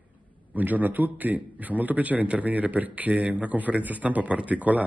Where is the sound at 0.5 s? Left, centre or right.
Right.